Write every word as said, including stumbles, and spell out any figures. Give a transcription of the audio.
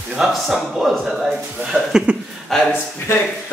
You have some balls, I like that. I respect.